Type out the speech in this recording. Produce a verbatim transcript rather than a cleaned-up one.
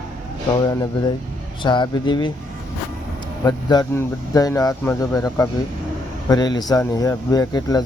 તો હવે આને બધા ચા આપી દેવી. બધા બધાના હાથમાં જો ભાઈ રકાબી ભરેલી ચાની છે, બે કેટલા.